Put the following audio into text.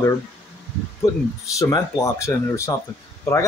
They're putting cement blocks in it or something. But I